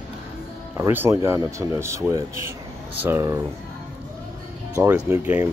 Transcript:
I recently got a Nintendo Switch, so there's always new games.